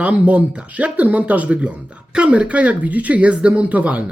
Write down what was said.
Montaż. Jak ten montaż wygląda? Kamerka, jak widzicie, jest demontowalna.